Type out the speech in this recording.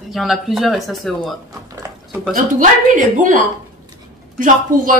Il y en a plusieurs et ça c'est au poisson. En tout cas, lui, il est bon, hein. Genre pour